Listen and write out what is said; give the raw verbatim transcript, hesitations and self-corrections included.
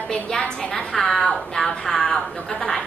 เป็นย่านไชน่าทาวน์ดาวทาวน์แล้วก็ตลาด